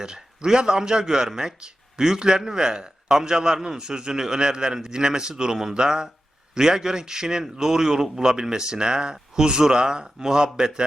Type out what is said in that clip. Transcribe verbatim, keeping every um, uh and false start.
Rüyada amca görmek, büyüklerini ve amcalarının sözünü, önerilerini dinlemesi durumunda rüya gören kişinin doğru yolu bulabilmesine, huzura, muhabbete,